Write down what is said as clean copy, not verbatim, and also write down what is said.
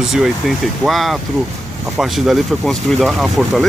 1884, a partir dali foi construída a fortaleza.